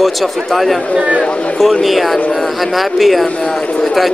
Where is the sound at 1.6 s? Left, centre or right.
Centre.